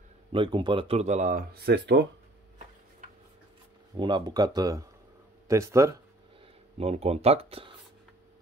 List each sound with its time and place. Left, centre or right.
0.3 s speech: centre; by 2.0 s right
3.9 s speech: centre
6.8 s speech: right